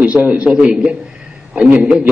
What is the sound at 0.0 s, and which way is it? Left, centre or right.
A man's voice, right.